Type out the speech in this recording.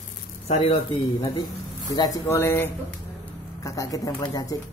Sari roti. Nanti diracik oleh kakak kita yang paling cantik.